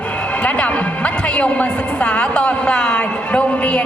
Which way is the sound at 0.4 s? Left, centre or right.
Left.